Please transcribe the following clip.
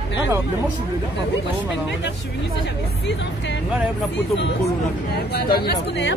Mais moi, je suis blédard, Moi, je suis blédard, je suis venue ici, j'avais 6 ans, frère. Nga nayebi na poto mokolo na. Voilà, parce qu'on est.